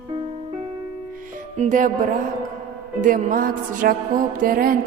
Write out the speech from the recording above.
Де Брак, де Макс, Жакоб, де Рент.